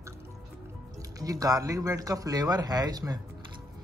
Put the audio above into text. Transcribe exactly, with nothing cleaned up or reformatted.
ये garlic bread का flavour है इसमें।